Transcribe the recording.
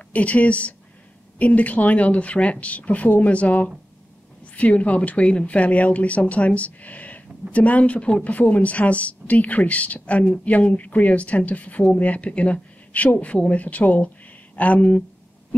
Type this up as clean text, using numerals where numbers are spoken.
It is in decline, under threat. Performers are few and far between and fairly elderly sometimes. Demand for performance has decreased, and young griots tend to perform the epic in a short form, if at all.